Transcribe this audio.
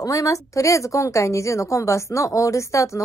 思います。とりあえず今回 NiziU のコンバースのオールスターとの